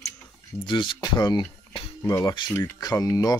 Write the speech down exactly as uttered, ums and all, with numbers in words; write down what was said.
This can, well actually it cannot.